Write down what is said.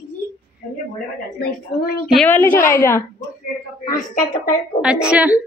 ये वाले चढ़ाए जा। अच्छा।